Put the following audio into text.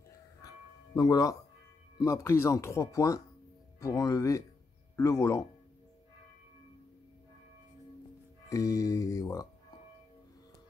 Donc voilà, ma prise en 3 points pour enlever le volant. Et voilà.